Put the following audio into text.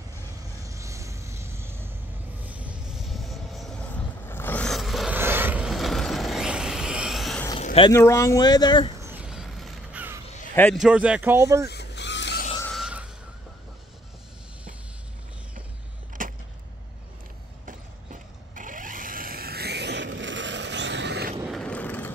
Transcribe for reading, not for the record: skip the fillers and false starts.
Heading the wrong way there. Heading towards that culvert.